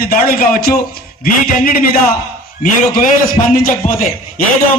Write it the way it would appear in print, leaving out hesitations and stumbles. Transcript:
దాడులు కావచ్చు, వీటన్నిటి మీద మీరు ఒకవేళ స్పందించకపోతే ఏదో.